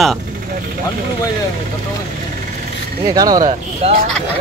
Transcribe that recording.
எங்க காண வர?